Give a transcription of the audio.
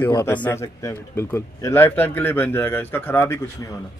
कुर्ता हो आप इससे। बना सकते हैं कुछ। बिल्कुल। ये लाइफ टाइम के लिए बन जाएगा, इसका खराब ही कुछ नहीं होना।